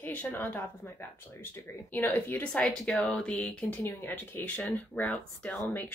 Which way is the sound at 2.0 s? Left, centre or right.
Left.